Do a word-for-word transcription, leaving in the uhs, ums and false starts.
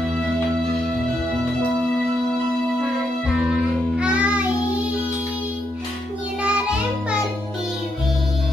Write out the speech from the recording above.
Matan air nyinaring pertiwi.